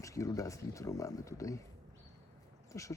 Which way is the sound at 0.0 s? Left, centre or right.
Centre.